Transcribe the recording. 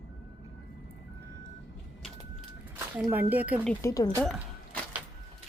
ഞാൻ വണ്ടിയൊക്കെ ഇവിടെ ഇട്ടിട്ടുണ്ട്.